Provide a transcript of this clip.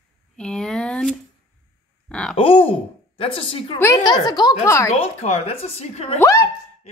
And... Oh. Ooh, that's a secret rare. Wait, that's a gold card. That's a gold card. That's a secret rare. What?